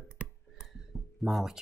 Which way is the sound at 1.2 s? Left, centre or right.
Centre.